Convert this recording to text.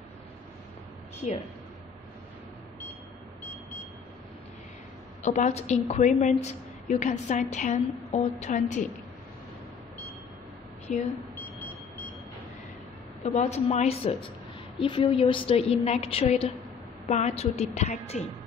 Here. About increment, you can set 10 or 20. Here. About method, if you use the electric bar to detecting.